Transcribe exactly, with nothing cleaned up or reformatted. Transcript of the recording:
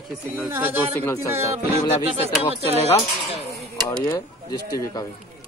ही signal से दो signal चलता है, फ्री वाला भी सेटअप बॉक्स चलेगा और ये डिश टीवी का भी।